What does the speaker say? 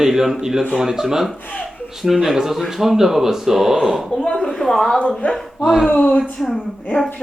1년 동안 했지만 신혼여행 가서 손 처음 잡아봤어. 엄마가 그렇게 말 안 하던데? 아유 참 애가.